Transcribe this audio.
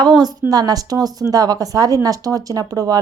లాభం వస్తుందా, నష్టం వస్తుందా? ఒకసారి నష్టం వచ్చినప్పుడు.